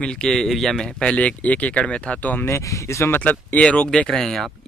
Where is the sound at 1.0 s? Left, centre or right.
Left.